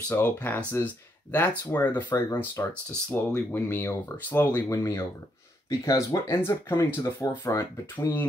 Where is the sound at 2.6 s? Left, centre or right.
Left.